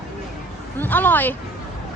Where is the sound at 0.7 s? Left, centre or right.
Centre.